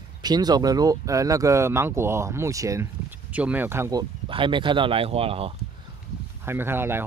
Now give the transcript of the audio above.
品种的那个芒果哦，目前就没有看过，还没看到来花了哈，还没看到来花。